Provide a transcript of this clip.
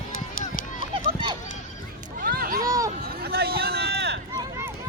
가자 이현아.